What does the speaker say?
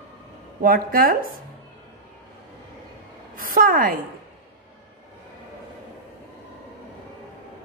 What comes? 5.